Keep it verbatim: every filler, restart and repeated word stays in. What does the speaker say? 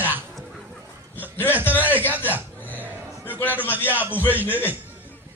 Nĩ weterere ĩke atĩa? Nĩ kũrĩ andũ mathiaga buffet-inĩ.